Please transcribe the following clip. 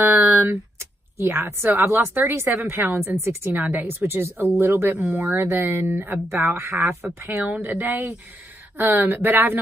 Yeah, so I've lost 37 pounds in 69 days, which is a little bit more than about half a pound a day. But I've